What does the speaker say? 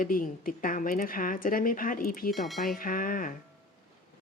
ระดิ่งติดตามไว้นะคะ จะได้ไม่พลาด EP ต่อไปค่ะ